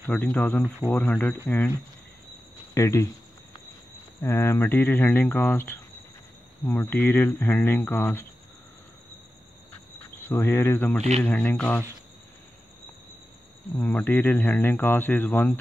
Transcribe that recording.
13,480. Material handling cost, material handling cost. So here is the material handling cost. Material handling cost is